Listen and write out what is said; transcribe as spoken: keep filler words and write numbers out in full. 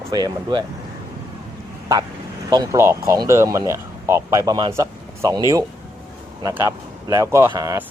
เฟรมมันด้วย ตัดตรงปลอกของเดิมมันเนี่ยออกไปประมาณสัก สอง นิ้ว นะครับ แล้วก็หา